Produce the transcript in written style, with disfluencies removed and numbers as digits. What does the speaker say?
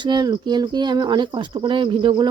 লুকিয়ে লুকিয়ে আমি অনেক কষ্ট করে ভিডিওগুলো।